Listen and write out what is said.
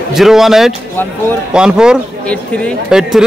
018 14 14 83 83।